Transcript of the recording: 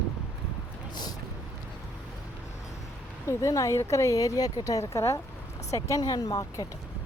இது நான் இருக்கிற ஏரியா கிட்ட இருக்கிற second hand market.